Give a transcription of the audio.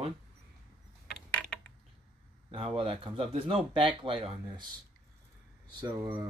Now how well that comes up. There's no backlight on this, so.